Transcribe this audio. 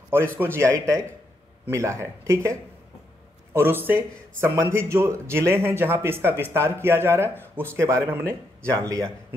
और इसको GI tag मिला है, ठीक है। और उससे संबंधित जो जिले हैं जहां पे इसका विस्तार किया जा रहा है उसके बारे में हमने जान लिया।